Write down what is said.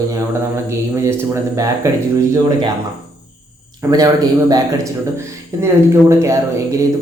ഞാൻ അവിടെ നമ്മളെ ഗെയിം ജസ്റ്റ് ഇവിടെ ബാക്ക് അടിച്ചിട്ട് ഒരിക്കൽ കൂടെ കയറണം. അപ്പോൾ ഞാൻ അവിടെ ഗെയിം ബാക്ക് അടിച്ചിട്ടുണ്ട്. എന്തിനാ ഒരിക്കൽ കൂടെ കയറും, എങ്കിലേ ഇത്.